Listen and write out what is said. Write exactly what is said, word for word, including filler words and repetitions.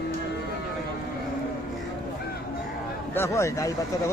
দেখো, এই গাই বাচ্চা দেখো।